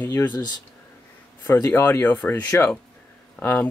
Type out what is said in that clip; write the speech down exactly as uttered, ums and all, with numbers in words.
He uses for the audio for his show. Um,